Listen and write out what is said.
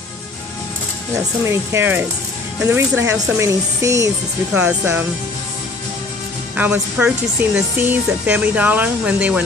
I got so many carrots. And the reason I have so many seeds is because I was purchasing the seeds at Family Dollar when they were